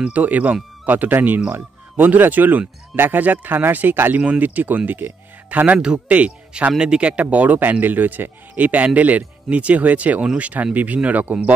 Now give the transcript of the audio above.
এবং কতটা নির্মল। বন্ধুরা চলুন দেখা যাক থানার সেই কালী মন্দিরটি কোন দিকে। থানার ঢুকতেই সামনের দিকে একটা বড় প্যান্ডেল রয়েছে। এই প্যান্ডেলের নিচে হয়েছে অনুষ্ঠান বিভিন্ন রকম।